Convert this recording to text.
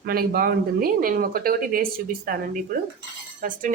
మనకి బాగుంటుంది. నేను ఒకటి ఒకటి వేసి చూపిస్తానండి. ఇప్పుడు ఫస్ట్.